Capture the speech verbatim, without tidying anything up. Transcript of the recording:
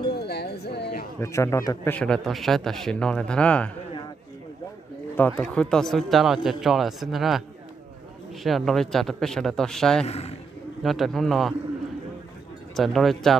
Để cho nó được biết là tao sai ta xin nó lên thế na. Tao tao khu tao số cha là chỉ cho là xin thế na. Sẽ nó lấy cha được biết là tao sai. Nhớ trận hôm nọ. Trận nó lấy cha.